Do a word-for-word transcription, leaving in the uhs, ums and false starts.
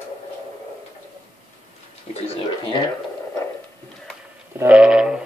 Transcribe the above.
which is over here. Ta-da!